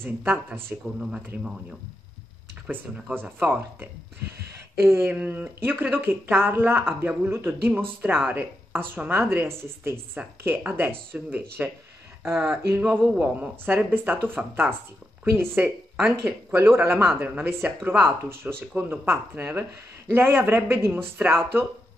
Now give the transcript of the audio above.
Presentata al secondo matrimonio. Questa è una cosa forte. Io credo che Carla abbia voluto dimostrare a sua madre e a se stessa che adesso invece il nuovo uomo sarebbe stato fantastico. Quindi se anche qualora la madre non avesse approvato il suo secondo partner, lei avrebbe dimostrato